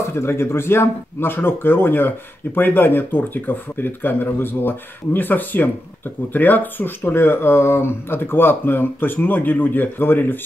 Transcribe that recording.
Здравствуйте, дорогие друзья. Наша легкая ирония и поедание тортиков перед камерой вызвала не совсем такую вот реакцию, что ли, адекватную. То есть многие люди говорили